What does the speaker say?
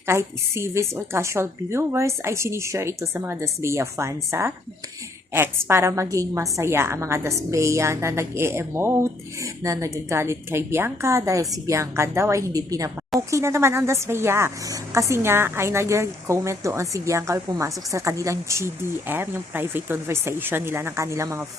Kahit serious or casual viewers ay sinishare ito sa mga DustBia fans sa X para maging masaya ang mga DustBia na nag-e-emote, na nagagalit kay Bianca dahil si Bianca daw ay hindi pinapa. Okay na naman ang DustBia kasi nga ay nag-comment doon si Bianca or pumasok sa kanilang GDM, yung private conversation nila ng kanilang mga